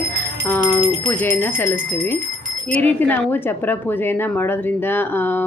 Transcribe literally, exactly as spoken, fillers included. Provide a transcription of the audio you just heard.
ಪೂಜೆಯನ್ನು ಸಲ್ಲಿಸ್ತೀವಿ. ಈ ರೀತಿ ನಾವು ಚಪ್ಪರ ಪೂಜೆಯನ್ನು ಮಾಡೋದ್ರಿಂದ.